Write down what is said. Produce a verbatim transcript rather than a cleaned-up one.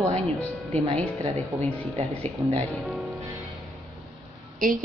Años de maestra de jovencitas de secundaria. Ella.